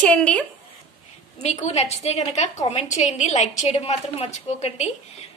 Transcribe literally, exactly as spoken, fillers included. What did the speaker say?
చేయండి. మీకు నచ్చితే కనుక కామెంట్ చేయండి, లైక్ చేయడం మాత్రం మర్చిపోకండి.